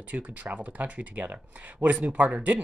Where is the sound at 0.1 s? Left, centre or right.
Right.